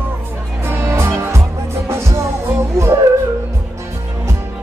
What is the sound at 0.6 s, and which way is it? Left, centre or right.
Music, right.